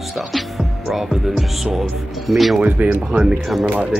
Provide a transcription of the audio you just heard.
stuff rather than just sort of me always being behind the camera like